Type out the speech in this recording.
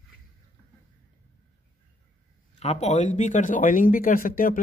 आप ऑयलिंग भी कर सकते हैं।